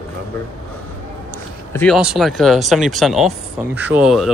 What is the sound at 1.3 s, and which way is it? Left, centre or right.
Speech, centre.